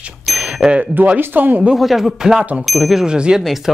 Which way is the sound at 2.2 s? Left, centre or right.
Centre.